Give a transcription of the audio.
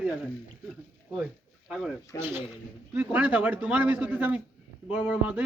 কই সাগরে। তুই কোখানে থাকো? বাড়ি তোমার মিস করতেছি আমি। বড় বড় মাছ।